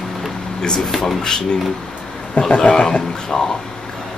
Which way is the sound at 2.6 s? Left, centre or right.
Centre.